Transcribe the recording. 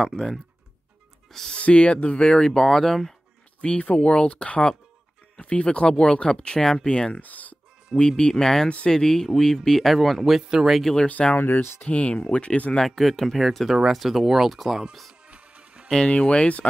Something. See at the very bottom, FIFA World Cup, FIFA Club World Cup champions. We beat Man City, we've beat everyone with the regular Sounders team, which isn't that good compared to the rest of the world clubs. Anyways,